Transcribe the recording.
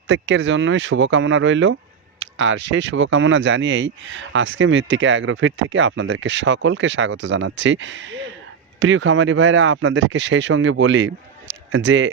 প্রত্যেকের জন্যই শুভকামনা রইল। আর সেই শুভকামনা জানিয়েই আজকে মৃত্তিকা অ্যাগ্রোফিড থেকে আপনাদেরকে সকলকে স্বাগত জানাচ্ছি। প্রিয় খামারি ভাইরা, আপনাদেরকে সেই সঙ্গে বলি যে